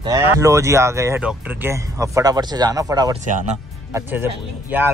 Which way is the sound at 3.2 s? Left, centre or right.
Right.